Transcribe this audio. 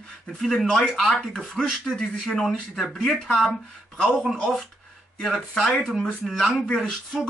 Denn viele neuartige Früchte, die sich hier noch nicht etabliert haben, brauchen oft ihre Zeit und müssen langwierig zugezogen.